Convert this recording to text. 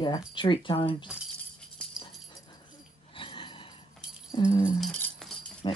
Yeah, treat times.